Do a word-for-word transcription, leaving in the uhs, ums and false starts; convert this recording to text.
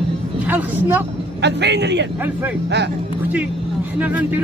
شحال خصنا؟ ألفين ريال. ألفين. آه. أختي حنا غنديروا.